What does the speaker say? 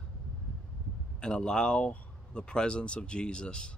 And allow the presence of Jesus.